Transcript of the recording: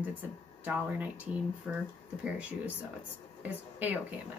It's $1.19 for the pair of shoes, so it's a-okay in my